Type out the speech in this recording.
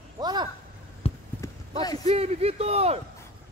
Bora! Bate firme, Vitor!